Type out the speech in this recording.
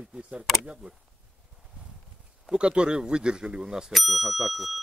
Сорта яблок, ну, которые выдержали у нас эту атаку.